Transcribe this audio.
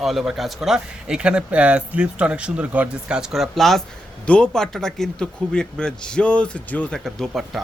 All over কাজ করা। এখানে স্লিভসটা অনেক সুন্দর গর্জিয়াস কাজ করা, প্লাস দোপাট্টাটা কিন্তু খুবই একবারে জোস জোস একটা দোপাট্টা।